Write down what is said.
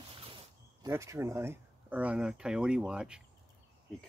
Dexter and I are on a coyote watch.